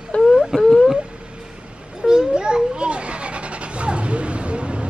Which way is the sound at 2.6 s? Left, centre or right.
Right.